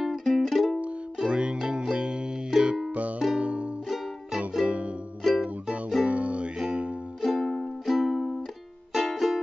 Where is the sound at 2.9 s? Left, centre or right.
Right.